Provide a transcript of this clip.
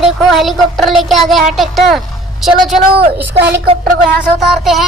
देखो हेलीकॉप्टर लेके आ गया है ट्रैक्टर। चलो चलो इसको हेलीकॉप्टर को यहाँ से उतारते हैं।